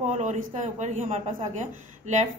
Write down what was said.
Wall और इसका ऊपर ये हमारे पास आ गया लेफ्ट।